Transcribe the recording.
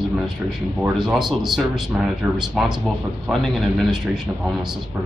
Administration Board is also the service manager responsible for the funding and administration of homelessness